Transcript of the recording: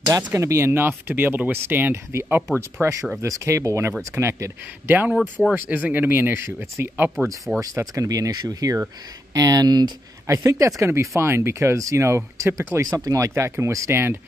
That's going to be enough to be able to withstand the upwards pressure of this cable whenever it's connected. Downward force isn't going to be an issue. It's the upwards force that's going to be an issue here. And I think that's going to be fine because, you know, typically something like that can withstand